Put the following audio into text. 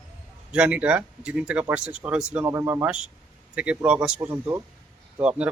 জার্নিটা, যেদিন থেকে পারচেজ করা হয়েছিল নভেম্বর মাস থেকে পুরো অগস্ট পর্যন্ত। তো আপনারা।